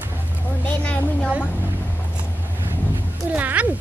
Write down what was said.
Ôn đê nai mui nhóm. Ư lan.